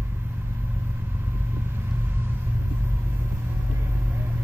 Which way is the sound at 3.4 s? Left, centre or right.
Right.